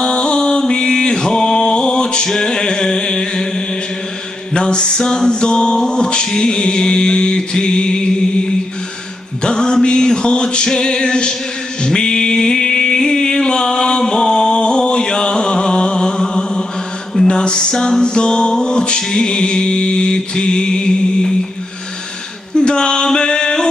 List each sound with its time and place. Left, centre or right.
0.0 s mantra: left
2.2 s music: centre
11.8 s a sound: centre
17.3 s music: left
22.7 s male singing: left